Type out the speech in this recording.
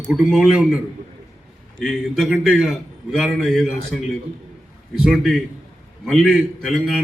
కుటుంబంలో ఉన్నారు. ఇంతకంటే ఇక ఉదాహరణ ఏది అవసరం లేదు. ఇటువంటి మళ్ళీ తెలంగాణ.